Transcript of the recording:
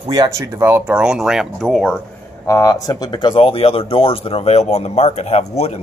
We actually developed our own ramp door simply because all the other doors that are available on the market have wood in